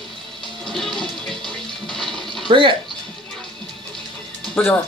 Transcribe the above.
Bring it! Bring it.